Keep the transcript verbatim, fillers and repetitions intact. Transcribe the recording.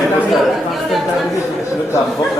Tam.